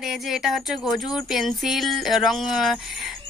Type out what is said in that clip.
এই যে এটা হচ্ছে গজুর পেন্সিল রং।